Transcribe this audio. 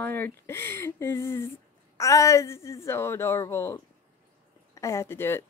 This is so adorable. I have to do it.